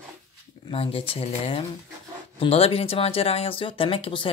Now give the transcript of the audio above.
Hemen geçelim. Bunda da birinci macera yazıyor. Demek ki bu seri